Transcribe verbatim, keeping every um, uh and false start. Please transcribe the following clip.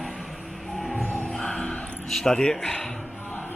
Study it.